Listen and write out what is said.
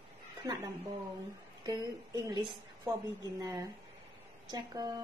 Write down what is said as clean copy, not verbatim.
ថ្នាក់ដំបូងគឺ English for Beginner ចាកូ។